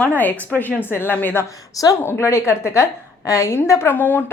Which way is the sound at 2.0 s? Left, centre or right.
Left.